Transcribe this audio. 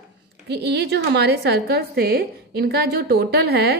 कि ये जो हमारे सर्कल्स थे इनका जो टोटल है।